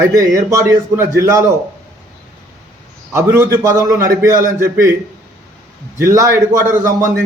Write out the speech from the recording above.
అయితే ఏర్పాటు చేసుకున్న జిల్లాలో అభివృద్ధి పదంలో నడిపేయాలని చెప్పి జిల్లా హెడ్ క్వార్టర్కి సంబంధించి.